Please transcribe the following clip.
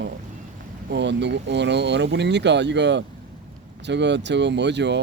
누구 어느 분입니까? 이거 저거 뭐죠?